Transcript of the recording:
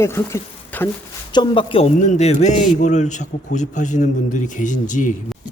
그렇게 단점밖에 없는데 왜 이거를 자꾸 고집하시는 분들이 계신지.